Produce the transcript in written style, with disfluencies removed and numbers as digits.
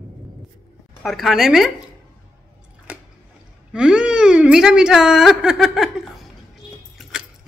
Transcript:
और खाने में मीठा मीठा।